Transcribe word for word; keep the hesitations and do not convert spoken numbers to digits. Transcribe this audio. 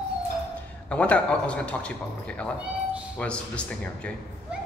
And one thing I was gonna talk to you about, okay, Ella, was this thing here, okay?